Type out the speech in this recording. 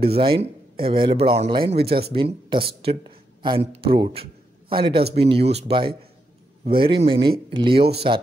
Design available online which has been tested and proved, and it has been used by very many LEO